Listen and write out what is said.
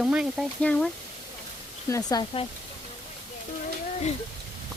งไม้ไปย่างไว้ น่ะสายไฟ